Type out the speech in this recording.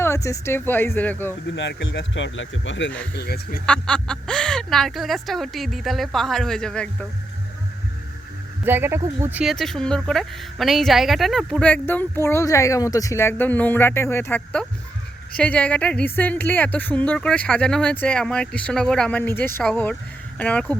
আছে step wise এরকম। শুধু নারকেল গাছটা অড লাগছে, পাহাড়ে নারকেল গাছ নেই। নারকেল গাছটা হটিয়ে দিই, তাহলে পাহাড় হয়ে যাবে একদম। জায়গাটা খুব গুছিয়েছে সুন্দর করে, মানে এই জায়গাটা না পুরো একদম পোড়ো জায়গা মতো ছিল, একদম নোংরাটে হয়ে থাকতো। সেই জায়গাটা রিসেন্টলি এত সুন্দর করে সাজানো হয়েছে। আমার কৃষ্ণনগর আমার নিজের শহর, মানে আমার খুব।